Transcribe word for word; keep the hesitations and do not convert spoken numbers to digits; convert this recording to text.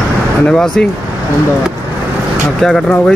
निवासी अहमदाबाद। हाँ, क्या घटना हो गई?